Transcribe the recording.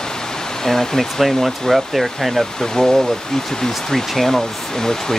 And I can explain once we're up there kind of the role of each of these three channels in which we